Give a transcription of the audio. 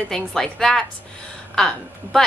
Things like that. But